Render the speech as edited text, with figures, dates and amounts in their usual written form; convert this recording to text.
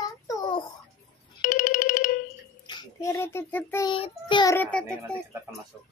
Tuh. Nah, ini nanti kita akan masuk.